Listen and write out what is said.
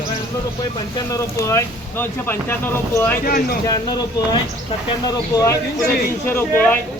92 रुपये, 95 रुपये, 295 रुपये, 96 रुपये, 97 रुपये, 300 रुपये.